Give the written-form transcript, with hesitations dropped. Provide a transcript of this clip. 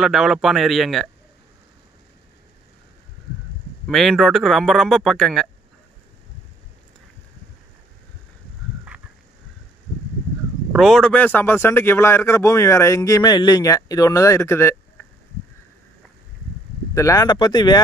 டெவலப்பான ஏரியாங்க. Main ரோட்டுக்கு ரொம்ப ரொம்ப பக்கங்க. ரோடு பேஸ் 50 சென்ட்டுக்கு இவ்வளோ இருக்கிற பூமி வேறு எங்கேயுமே இல்லைங்க. இது ஒன்று தான் இருக்குது. இந்த லேண்டை பற்றி.